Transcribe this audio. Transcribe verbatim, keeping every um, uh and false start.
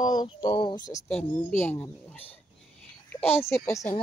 Todos, todos estén bien, amigos. Y así pues en